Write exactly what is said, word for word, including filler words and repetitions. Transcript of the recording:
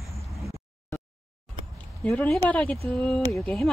요런 해바라기도 요게 해마.